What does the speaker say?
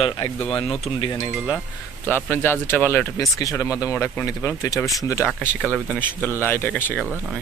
একদম নতুন ডিজাইন এগুলা। তো আপনার যা যেটা ভালো এটা স্ক্রিনশটের মাধ্যমে অর্ডার করে নিতে পারেন। তো এটা হবে সুন্দর আকাশি কালার ভিতরে, অনেক সুন্দর লাইট আকাশি কালার, অনেক।